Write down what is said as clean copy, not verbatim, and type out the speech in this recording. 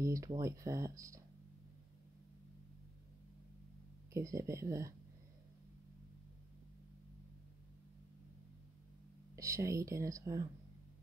Used white first. Gives it a bit of a shade in as well.